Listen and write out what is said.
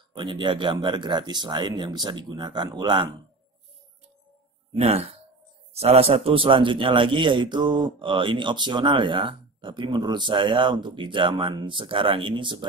penyedia gambar gratis lain yang bisa digunakan ulang. Nah, salah satu selanjutnya lagi yaitu ini opsional ya, tapi menurut saya untuk di zaman sekarang ini.